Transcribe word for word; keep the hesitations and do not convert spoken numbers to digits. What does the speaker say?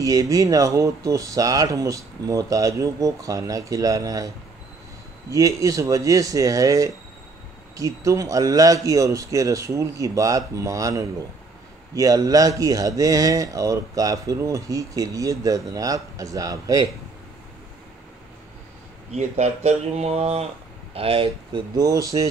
ये भी ना हो तो साठ मोहताजों को खाना खिलाना है। ये इस वजह से है कि तुम अल्लाह की और उसके रसूल की बात मान लो। ये अल्लाह की हदें हैं और काफिरों ही के लिए दर्दनाक अजाब है। ये था तर्जुमा आयत दो से।